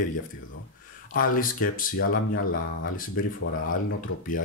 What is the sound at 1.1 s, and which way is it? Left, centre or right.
Speech, left.